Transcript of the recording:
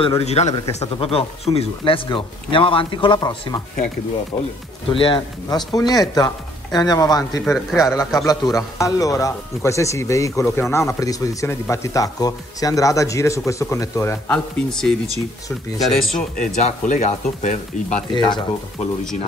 Dell'originale perché è stato proprio su misura. Let's go. Andiamo avanti con la prossima. È anche dura da togliere. Togliamo la spugnetta e andiamo avanti per creare la cablatura. Allora, in qualsiasi veicolo che non ha una predisposizione di battitacco si andrà ad agire su questo connettore. Al pin 16. Sul pin che 16. Adesso è già collegato per il battitacco, esatto, quello originale.